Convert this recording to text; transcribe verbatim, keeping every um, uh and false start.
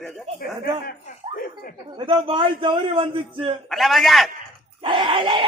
ஏதோ- ஏதோ வாய் தவறி வந்துச்சு. வரலாமாங்க?